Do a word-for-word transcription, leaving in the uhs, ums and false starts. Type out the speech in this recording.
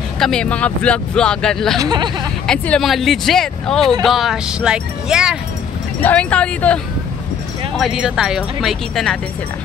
Kami, mga vlog-vlogan lang. And sila mga legit. Oh gosh, like, yeah! Daming tao dito. Okay, dito tayo. Makikita natin sila.